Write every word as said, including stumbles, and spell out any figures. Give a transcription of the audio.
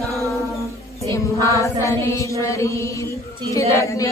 సింహాసనేశ్వరి. చిదగ్ని.